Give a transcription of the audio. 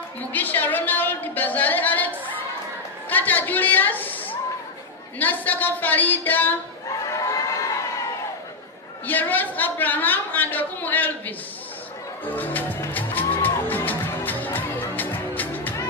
Mugisha Ronald, Bazale Alex, Kata Julius, Nasaka Farida, Yeroth Abraham, and Okumu Elvis.